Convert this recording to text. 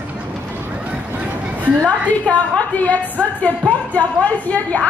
Flotti Karotti, jetzt wird gepumpt, jawohl, hier die